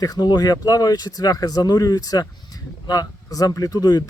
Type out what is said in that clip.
Технологія плаваючі цвяхи занурюються з амплітудою.